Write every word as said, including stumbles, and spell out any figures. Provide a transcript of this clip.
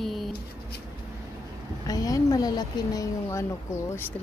Ayan, malalaki na yung ano ko,